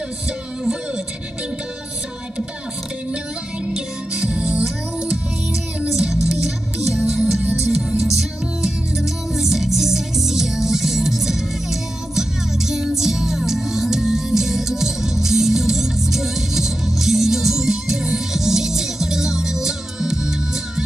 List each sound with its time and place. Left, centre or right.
3.7 s music: centre